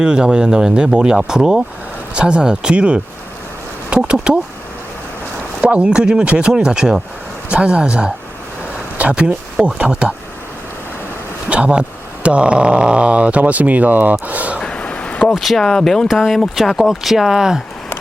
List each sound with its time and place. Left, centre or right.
0.0 s speech: centre
5.6 s speech: centre
11.4 s speech: right
14.6 s a sound: left
15.4 s speech: centre